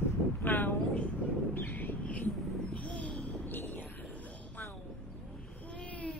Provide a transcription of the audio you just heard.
Mau? Iya, mau.